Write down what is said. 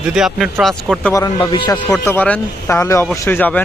যদি আপনি ট্রাস্ট করতে পারেন বা বিশ্বাস করতে পারেন তাহলে অবশ্যই যাবেন।